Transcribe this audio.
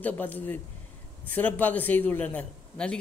பாத்திரத்தை சிறப்பாக செய்துள்ளனர். நடிகர்.